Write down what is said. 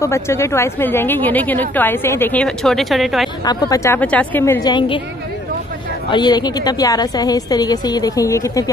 बच्चों के टॉयज मिल जाएंगे, unique unique toys हैं। देखिए छोटे छोटे टॉयज आपको 50-50 के मिल जाएंगे। और ये देखें कितना प्यारा सा है इस तरीके से। ये देखें ये कितने।